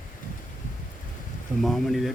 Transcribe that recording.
மாமனிதர்.